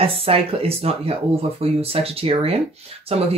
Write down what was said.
A cycle is not yet over for you, Sagittarian. Some of you.